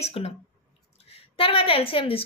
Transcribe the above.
తీసుకున్నాం. తర్వాత ఎల్సిఎం తీసుకున్నాం.